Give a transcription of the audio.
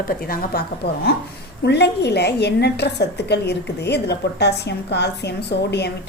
பற்றி தாங்க பார்க்க போகிறோம். முள்ளங்கியில் எண்ணற்ற சத்துக்கள் இருக்குது. இதில் potassium, calcium, sodium,